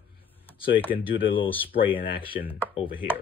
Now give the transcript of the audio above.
So it can do the little spray in action over here.